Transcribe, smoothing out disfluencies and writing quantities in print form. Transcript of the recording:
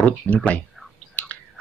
menyuplai.